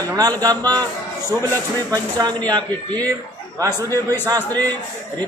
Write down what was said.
લુણાલ ગામમાં શુભલક્ષ્મી પંચાંગની આખી ટીમ, વાસુદેવભાઈ શાસ્ત્રી.